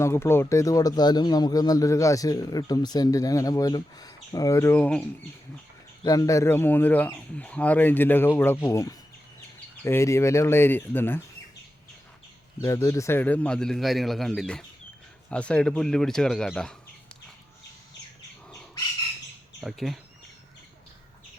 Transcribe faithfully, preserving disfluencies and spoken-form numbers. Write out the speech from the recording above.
നമുക്ക് പ്ലോട്ട് ചെയ്ത് കൊടുത്താലും നമുക്ക് നല്ലൊരു കാശ് കിട്ടും. സെൻറ്റിന് അങ്ങനെ പോയാലും ഒരു രണ്ടര രൂപ മൂന്ന് രൂപ ആ റേഞ്ചിലൊക്കെ ഇവിടെ പോകും. ഏരിയ വിലയുള്ള ഏരിയ ഇതാണ്. അതൊരു സൈഡ് മതിലും കാര്യങ്ങളൊക്കെ കണ്ടില്ലേ, ആ സൈഡ് പുല്ല് പിടിച്ച് കിടക്കാട്ടാ. ഓക്കെ.